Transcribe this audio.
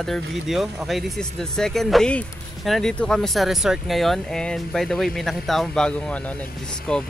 Another video. Okay, this is the second day na nandito kami sa resort ngayon. And by the way, may nakita akong bagong nag-discover.